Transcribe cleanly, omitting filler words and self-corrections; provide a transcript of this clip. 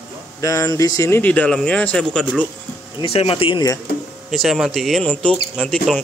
Dan di sini di dalamnya saya buka dulu. Ini saya matiin ya. Ini saya matiin untuk nanti.